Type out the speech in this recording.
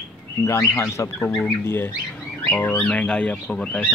इमरान खान सबको वोट दिए और महंगाई आपको पता है।